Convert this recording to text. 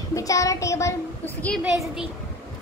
बेचारा टेबल, उसकी बेइज्जती।